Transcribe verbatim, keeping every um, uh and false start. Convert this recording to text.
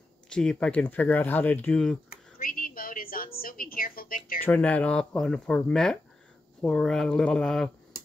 See if I can figure out how to do three D mode is on, so be careful, Victor. Turn that off on for Matt for uh,